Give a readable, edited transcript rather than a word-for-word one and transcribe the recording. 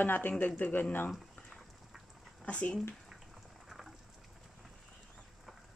Nating dagdagan ng asin.